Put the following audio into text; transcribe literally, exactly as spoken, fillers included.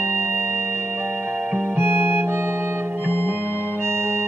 (no speech)